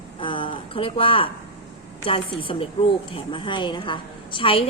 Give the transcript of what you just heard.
เขาเรียกว่า จานสีสำเร็จรูปแถมมาให้นะคะ ใช้